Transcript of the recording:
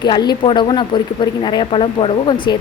அள்ளி போடவும் நான் பொறுக்கி பொறுக்கி நிறையா பழம் போடவும் கொஞ்சம்.